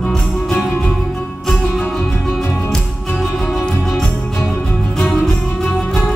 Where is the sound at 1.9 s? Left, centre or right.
Centre.